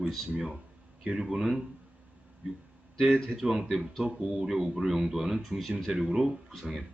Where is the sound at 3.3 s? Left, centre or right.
Centre.